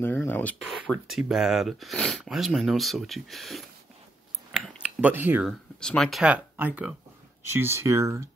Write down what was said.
There, that was pretty bad. Why is my nose so itchy? But here is my cat, Aiko. She's here.